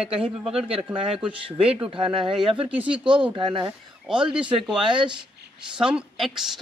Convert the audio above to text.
कहीं पे पकड़ के रखना है, कुछ वेट उठाना है या फिर किसी को उठाना है, all this requires some extra.